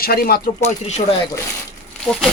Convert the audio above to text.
শাড়ি মাত্র 3500 টাকা করে। প্রত্যেক।